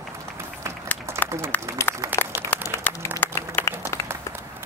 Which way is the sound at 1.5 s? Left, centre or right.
Left.